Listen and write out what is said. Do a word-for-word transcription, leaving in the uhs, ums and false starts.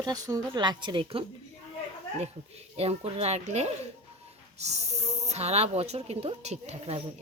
এটা সুন্দর লাগছে দেখুন। দেখুন, এরকম করে রাখলে সারা বছর কিন্তু ঠিকঠাক রাখবে।